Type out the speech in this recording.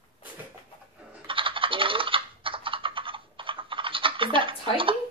Is that typing?